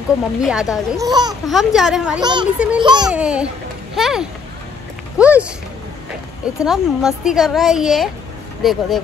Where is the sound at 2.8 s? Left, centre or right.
Centre.